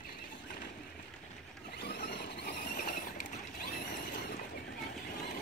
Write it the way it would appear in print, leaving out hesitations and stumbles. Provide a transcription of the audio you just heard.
(no speech)